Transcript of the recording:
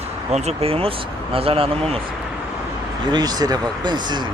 Boncuk Bey'imiz, Nazan Hanım'ımız. Yürüyüşlere bak ben sizin.